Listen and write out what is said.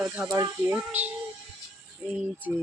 ধাবার gate, এই যে।